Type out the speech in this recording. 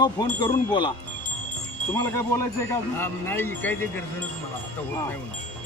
Phone करून बोला. तुम्हाला काय बोलायचंय का अजून? हा, नाही, काही ते गरज नाही मला आता होत नाही म्हणून.